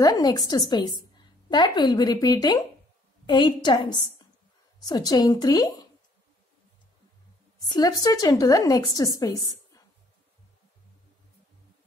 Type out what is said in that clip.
The next space. That we will be repeating 8 times. So chain 3, slip stitch into the next space.